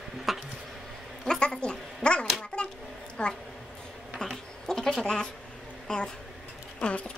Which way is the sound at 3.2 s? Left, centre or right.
Left.